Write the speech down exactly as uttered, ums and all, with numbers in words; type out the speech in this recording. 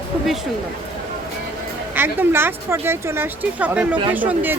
খুবই সুন্দর। একদম লাস্ট পর্যায়ে চলে আসছি, শপের লোকেশন দিয়ে।